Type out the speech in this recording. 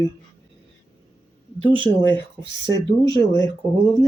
Дуже легко, все дуже легко. Головне.